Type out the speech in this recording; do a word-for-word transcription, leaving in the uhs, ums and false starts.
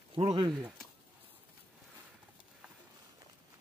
قول غير لا.